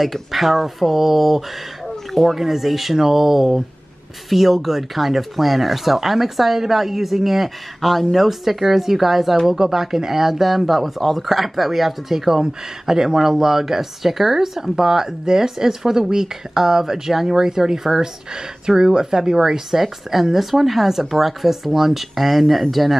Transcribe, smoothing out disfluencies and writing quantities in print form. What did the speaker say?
Like powerful, organizational, feel good kind of planner. So I'm excited about using it. No stickers, you guys. I will go back and add them, but with all the crap that we have to take home, I didn't want to lug stickers. But this is for the week of January 31st through February 6th, and this one has a breakfast, lunch, and dinner.